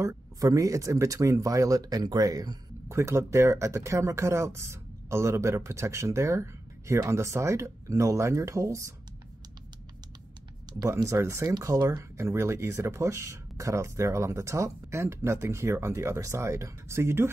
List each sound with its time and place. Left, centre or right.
0.0 s speech: right
2.9 s speech: right
10.9 s speech: right